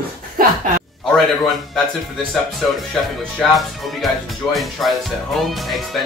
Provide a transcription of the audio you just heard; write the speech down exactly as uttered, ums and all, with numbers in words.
All right, everyone, that's it for this episode of Chefing with Shaps. Hope you guys enjoy and try this at home. Eggs Benedict.